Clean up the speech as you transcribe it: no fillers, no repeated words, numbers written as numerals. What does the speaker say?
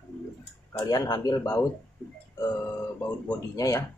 Kalian ambil baut bodinya ya.